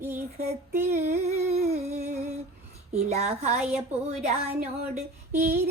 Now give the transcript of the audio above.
ഇഹത്തിൽ. ഇലാഹായ പൂരാനോട് ഈ.